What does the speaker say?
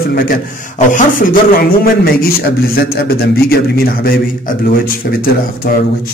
المكان أو حرف الجر عموما ما يجيش قبل that ابدا، بيجي قبل مين يا حبايبي؟ قبل which، فبالتالي هختار which.